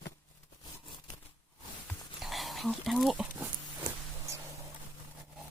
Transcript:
Hangi.